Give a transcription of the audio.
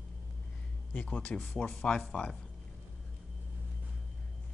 equal to 455.